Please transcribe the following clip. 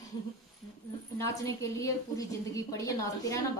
नाचने के लिए पूरी जिंदगी पड़ी है, नाचते रहना।